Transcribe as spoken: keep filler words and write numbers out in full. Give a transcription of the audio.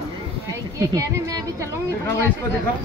ये कह रहे मैं भी चलूंगी। दिखाओ इसको, दिखाओ।